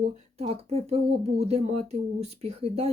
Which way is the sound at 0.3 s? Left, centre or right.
Right.